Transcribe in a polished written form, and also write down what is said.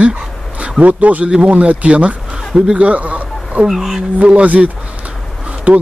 Вот тоже лимонный оттенок вылазит. То